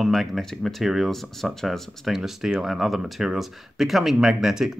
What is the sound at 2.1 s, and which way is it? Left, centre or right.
Speech, centre.